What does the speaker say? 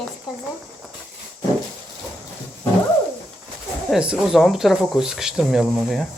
Kızım. Evet, o zaman bu tarafa koy. Sıkıştırmayalım oraya.